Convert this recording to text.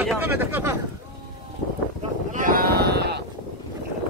잠깐만, 잠깐만. 이야.